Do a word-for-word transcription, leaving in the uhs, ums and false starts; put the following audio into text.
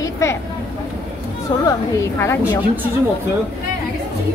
Ít vẹn. Số lượng thì khá là nhiều. 김치 좀 없어요?